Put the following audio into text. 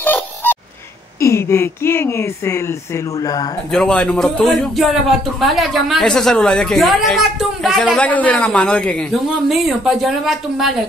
¿Y de quién es el celular? Yo le voy a dar el número tuyo. Yo le voy a tumbar la llamada. ¿Ese celular de quién es? Yo le voy a tumbar El celular que tú tienes en la mano, ¿de quién es? No es mío, pues yo le voy a tumbar.